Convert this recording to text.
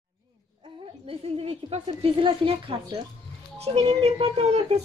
Noi suntem echipa Surprize la tine acasă și venim din partea unor.